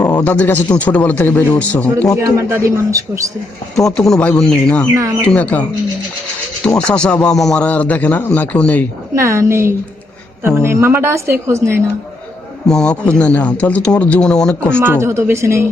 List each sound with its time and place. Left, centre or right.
0.0 s a sound: left
0.3 s speech: left
2.1 s a man's voice: right
3.8 s speech: centre
4.5 s a man's voice: centre
6.7 s a man's voice: centre
7.6 s speech: left
9.1 s a woman's voice: right
12.6 s a man's voice: centre
14.8 s a woman's voice: right